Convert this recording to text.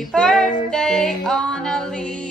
Birthday, Annalie.